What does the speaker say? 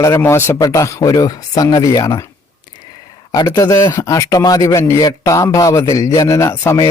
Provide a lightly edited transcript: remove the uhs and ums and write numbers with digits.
വളരെ മോശപ്പെട്ട ഒരു സംഗതിയാണ്. അടുത്തത് അഷ്ടമാധിപൻ എട്ടാം ഭാവത്തിൽ ജനന സമയത്ത്.